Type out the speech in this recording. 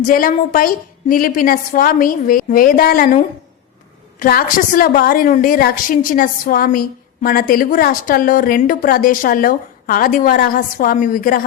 జలముపై నిలిపిన స్వామి, వేదాలను రాక్షసుల బారి నుండి రక్షించిన స్వామి. మన తెలుగు రాష్ట్రాల్లో రెండు ప్రదేశాల్లో ఆదివరాహ స్వామి విగ్రహ.